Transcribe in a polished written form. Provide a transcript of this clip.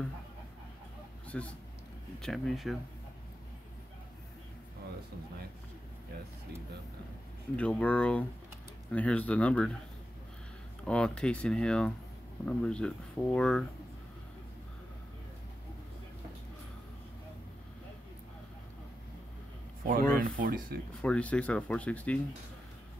Is this championship? Oh, this one's nice. Yeah, it's sleeved up now. Joe Burrow. And here's the numbered. Oh, Taysom Hill. What number is it? 4. 446. 46 out of 460.